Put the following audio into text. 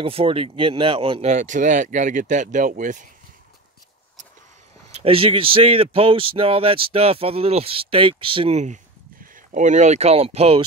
Looking forward to getting that one to that. Got to get that dealt with. As you can see, the posts and all that stuff, all the little stakes, and I wouldn't really call them posts.